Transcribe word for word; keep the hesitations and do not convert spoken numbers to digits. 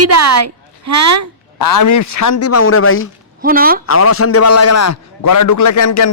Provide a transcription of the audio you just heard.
বিদায়। হ্যাঁ। আমি শান্তি পাবো রে ভাই। শোনো। আমার অশান্তি ভাল লাগে না, ঘরে ঢুকলে কেন কেন।